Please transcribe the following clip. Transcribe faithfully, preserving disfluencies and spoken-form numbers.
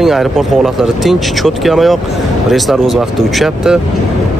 Aeroport holatlari tinch, cho'tki hamma yoq. Reyslar o'z vaqtida uchyapti.